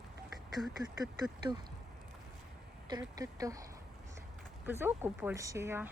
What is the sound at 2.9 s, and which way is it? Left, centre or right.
Speech, centre.